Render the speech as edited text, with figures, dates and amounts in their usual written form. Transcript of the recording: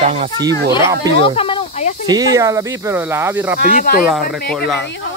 Están así, bo, rápido. No, camarón, allá se Sí, ya la vi, pero la vi rapidito, la Ah, vaya, pues, que me dijo.